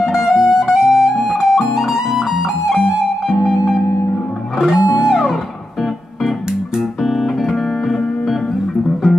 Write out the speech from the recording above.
(no speech)